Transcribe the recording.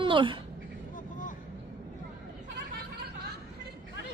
놀.